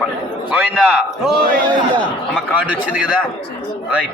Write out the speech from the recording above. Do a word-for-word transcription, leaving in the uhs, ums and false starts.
గోవిందా. అమ్మ, కార్డు వచ్చింది కదా, రైట్.